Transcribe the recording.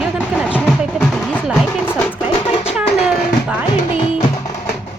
కనుక నచ్చినట్లయితే please like and subscribe my channel. Bye అండి.